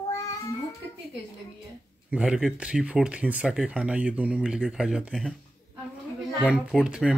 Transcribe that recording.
भूख कितनी तेज लगी है। घर के 3/4 हिस्सा के खाना ये दोनों मिलके खा जाते हैं। 1/4 में।